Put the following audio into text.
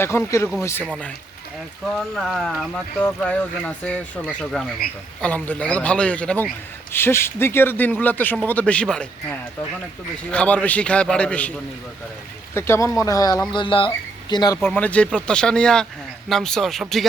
এখন কিরকম হয়েছে মনে হয়? এখন আমার তো প্রায় ওজন আছে 1600 গ্রামের মতো। আলহামদুলিল্লাহ, তাহলে ভালোই হয়েছে। এবং শেষ দিকের দিনগুলোতে সম্ভবত বেশি বাড়ে। হ্যাঁ, তখন একটু বেশি। খাবার বেশি খায়, বাড়ে বেশি। খাবারের উপর নির্ভর করে আর কি। তো কেমন মনে হয় আলহামদুলিল্লাহ কেনার পর, মানে যে প্রত্যাশা নিয়ে নামছো সব ঠিক?